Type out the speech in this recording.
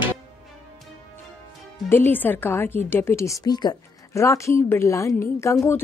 दिल्ली सरकार की deputy speaker राखी बिड़लान ने गंगोत्री।